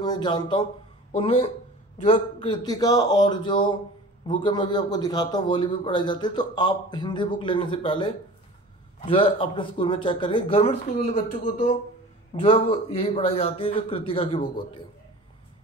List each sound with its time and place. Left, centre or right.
0.0 s a man's voice: centre
12.4 s a man's voice: left